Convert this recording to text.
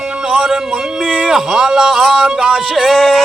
નોર mummy હાલા ગાશે.